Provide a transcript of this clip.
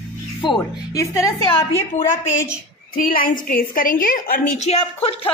4। इस तरह से आप ये पूरा page 3 lines trace करेंगे और नीचे आप खुद।